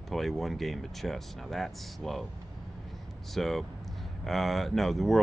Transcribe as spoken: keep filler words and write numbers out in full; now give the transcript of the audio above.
Play one game of chess. Now that's slow. So, uh, no, the world.